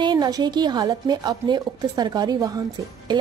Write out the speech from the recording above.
ने नशे की हालत में अपने उक्त सरकारी वाहन से।